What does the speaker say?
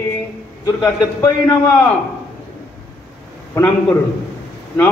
দুর্গা দেব্যৈ নমঃ। প্রণাম করুন।